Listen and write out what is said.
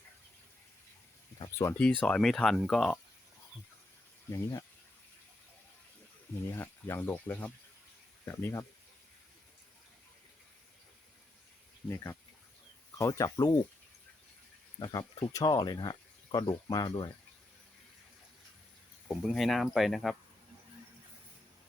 ครับส่วนที่สอยไม่ทันก็ อย่างนี้ฮะ อย่างนี้ฮะอย่างดกเลยครับ แบบนี้ครับ นี่ครับ เขาจับลูก นะครับ ทุกช่อเลยนะฮะก็ดกมากด้วย ผมเพิ่งให้น้ำไปนะครับ